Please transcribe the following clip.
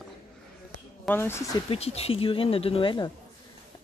On a aussi ces petites figurines de Noël.